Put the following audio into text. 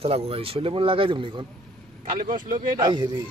লাগবো ভাই, শরীরে মনে লাগাই দেবো এখন। কালে বস লোক এটা। আই হেরি।